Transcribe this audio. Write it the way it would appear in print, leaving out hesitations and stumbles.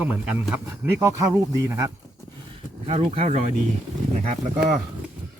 ก็เหมือนกันครับ นี่ก็เข้ารูปดีนะครับ เข้ารูปเข้ารอยดีนะครับ แล้วก็